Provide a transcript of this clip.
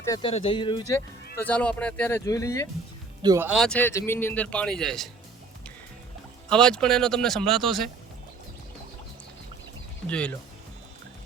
અત્યારે જઈ રહ્યું છે. તો ચાલો આપણે અત્યારે જોઈ લઈએ. જો આ છે, જમીનની અંદર પાણી જાય છે. અવાજ પણ એનો તમને સંભળાતો હશે, જોઈ લો.